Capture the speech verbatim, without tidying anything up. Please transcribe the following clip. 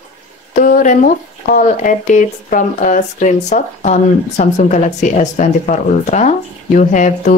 To remove all edits from a screenshot on Samsung Galaxy S twenty-four Ultra, you have to